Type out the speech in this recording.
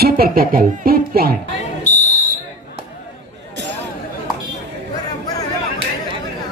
Super tackle, 2 point.